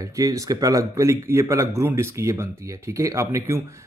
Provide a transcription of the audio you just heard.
ये इसके ये पहला ग्रुंड इसकी ये बनती है, ठीक है। आपने क्यों?